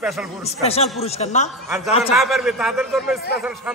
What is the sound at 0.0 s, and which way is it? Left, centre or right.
Speech, centre.